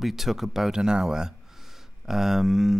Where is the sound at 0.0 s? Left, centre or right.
Centre.